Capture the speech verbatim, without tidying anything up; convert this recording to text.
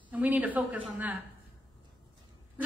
And we need to focus on that.